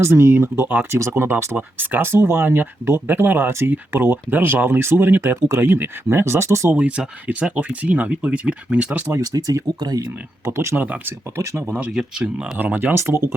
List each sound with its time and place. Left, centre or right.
0.0 s speech: right
0.9 s speech: right
1.5 s speech: right
6.8 s speech: centre
9.2 s speech: right
10.4 s speech: right
10.8 s speech: right
11.0 s speech: right
11.9 s speech: centre
12.5 s speech: right
12.9 s speech: right